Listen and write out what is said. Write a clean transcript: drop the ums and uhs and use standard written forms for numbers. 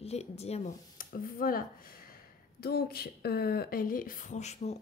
Les diamants. Voilà. Donc, elle est franchement